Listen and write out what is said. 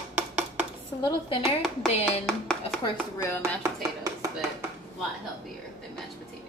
It's a little thinner than, of course, real mashed potatoes, but a lot healthier than mashed potatoes.